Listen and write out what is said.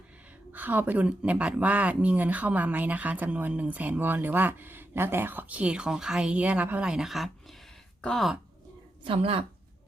เข้าไปดูในบัตรว่ามีเงินเข้ามาไหมนะคะจำนวน 100,000 วอน หรือว่าแล้วแต่เขตของใครที่ได้รับเท่าไหร่นะคะ ก็ สำหรับ